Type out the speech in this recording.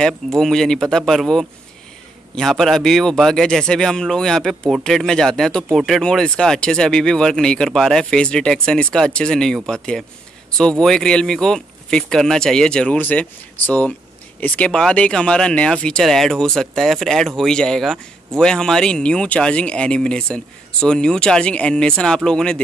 है वो मुझे नहीं पता, पर वो यहाँ पर अभी भी वो बग है। जैसे भी हम लोग यहाँ पे पोर्ट्रेट में जाते हैं तो पोर्ट्रेट मोड इसका अच्छे से अभी भी वर्क नहीं कर पा रहा है, फेस डिटेक्शन इसका अच्छे से नहीं हो पाती है। सो वो एक Realme को फिक्स करना चाहिए ज़रूर से। सो इसके बाद एक हमारा नया फीचर ऐड हो सकता है या फिर ऐड हो ही जाएगा, वो है हमारी new charging animation. So new charging animation आप लोगों ने